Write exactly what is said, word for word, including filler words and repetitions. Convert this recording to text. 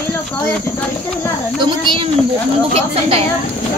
ตัวเมื่อกี้มันบุมันบุเผ็ดส่ำใด.